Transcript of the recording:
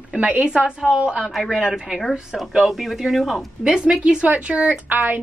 In my ASOS haul, I ran out of hangers, so go be with your new home. This Mickey sweatshirt, I